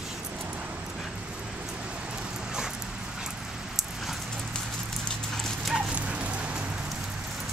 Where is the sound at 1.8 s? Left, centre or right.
Centre.